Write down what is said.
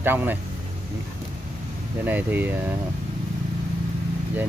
Trong này. Dây này thì dây.